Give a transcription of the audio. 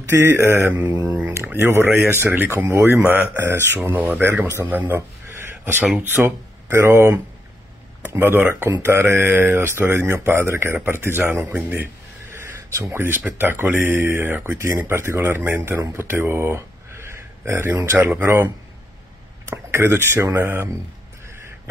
Tutti, io vorrei essere lì con voi, ma sono a Bergamo, sto andando a Saluzzo, però vado a raccontare la storia di mio padre che era partigiano, quindi sono quegli spettacoli a cui tieni particolarmente, non potevo rinunciarlo, però credo ci sia una